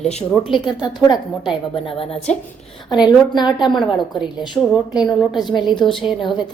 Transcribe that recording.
લેશું. રોટલી કરતાં થોડાક મોટા એવા બનાવવાના છે અને લોટના અટામણવાળો કરી લેશું. રોટલીનો લોટ જ મેં લીધો છે અને હવે.